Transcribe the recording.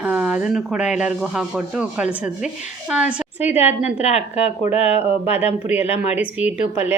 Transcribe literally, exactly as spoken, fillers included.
ಅದನ್ನು ಕೂಡ ಎಲ್ಲರಿಗೂ ಹಾಕ್ಕೊಟ್ಟು ಕಳಿಸಿದ್ವಿ. ಸೊ ಇದಾದ ನಂತರ ಅಕ್ಕ ಕೂಡ ಬಾದಾಮ್ ಪುರಿ ಎಲ್ಲ ಮಾಡಿ, ಸ್ವೀಟು, ಪಲ್ಯ.